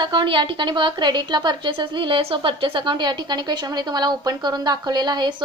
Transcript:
Account या ठिकाणी बघा, क्रेडिटला परचेसेस लिहिलं आहे. So purchase account या ठिकाणी क्वेश्चनमध्ये तुम्हाला ओपन करून दाखवलेलं आहे. सो.